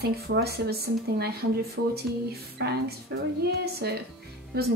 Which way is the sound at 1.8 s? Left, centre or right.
Right.